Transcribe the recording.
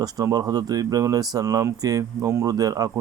10 নম্বর, হযরত ইব্রাহিম আলাইহিস সালামকে নমরুদের আগুন।